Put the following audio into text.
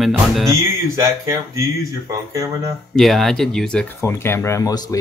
On the. Do you use that camera? Do you use your phone camera now? Yeah, I just use the phone camera mostly.